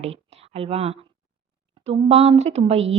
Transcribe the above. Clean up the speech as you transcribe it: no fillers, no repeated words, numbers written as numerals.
ಅಲ್ವಾ? ತುಂಬ ಅಂದರೆ ತುಂಬ.